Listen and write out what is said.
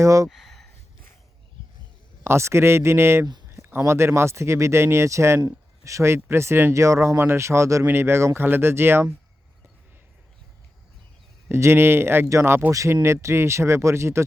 হোক, আজকের এই দিনে আমাদের মাঝ থেকে বিদায় নিয়েছেন শহীদ প্রেসিডেন্ট জিয়াউর রহমানের সহধর্মিণী বেগম খালেদা জিয়া, যিনি একজন আপোষহীন নেত্রী হিসেবে পরিচিত।